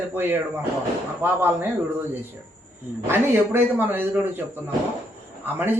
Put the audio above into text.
చనిపోయాడు మన కోసం, మన పాపాలని విడుదల చేశాడు అని ఎప్పుడైతే మనం ఎదుటోడికి చెప్తున్నామో ఆ మనిషి.